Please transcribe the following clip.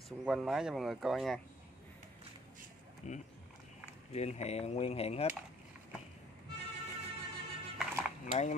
Xung quanh máy cho mọi người coi nha. Riêng hiện nguyên hiện hết. Máy.